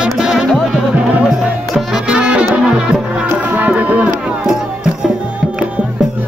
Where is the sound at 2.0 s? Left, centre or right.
Centre.